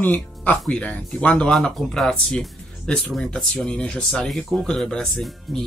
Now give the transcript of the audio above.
Acquirenti quando vanno a comprarsi le strumentazioni necessarie, che comunque dovrebbero essere